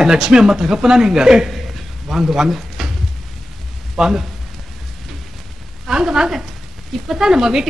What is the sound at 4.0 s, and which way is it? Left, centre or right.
Speech, centre.